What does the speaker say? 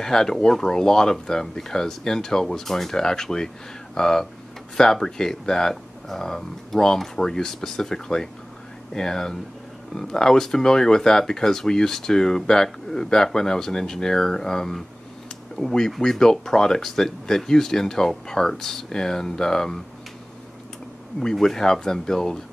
Had to order a lot of them because Intel was going to actually fabricate that ROM for you specifically. And I was familiar with that because we used to, back when I was an engineer, we built products that used Intel parts, and we would have them build.